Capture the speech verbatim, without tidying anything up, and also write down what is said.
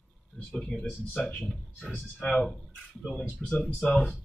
Just looking at this in section. So this is how the buildings present themselves.